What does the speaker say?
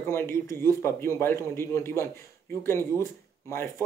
Recommend you to use PUBG Mobile 2021. You can use my